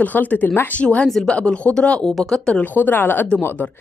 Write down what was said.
خلطه المحشي، وهنزل بقى بالخضره، وبكتر الخضرة على قد ما أقدر.